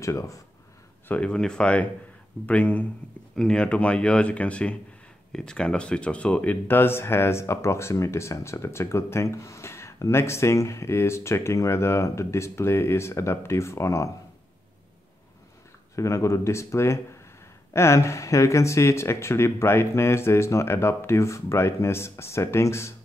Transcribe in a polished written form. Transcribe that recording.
It off. So even if I bring near to my ears, you can see it's kind of switched off. So it does has a proximity sensor. That's a good thing. Next thing is checking whether the display is adaptive or not. So you're gonna go to display, and here you can see it's actually brightness. There is no adaptive brightness settings.